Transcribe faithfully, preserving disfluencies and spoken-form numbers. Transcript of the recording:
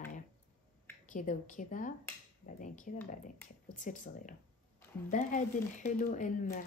كذا وكذا، بعدين كذا، بعدين كذا، وتصير صغيرة. بعد الحلو إن.